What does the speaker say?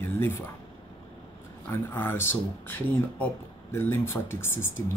Your liver, and also clean up the lymphatic system.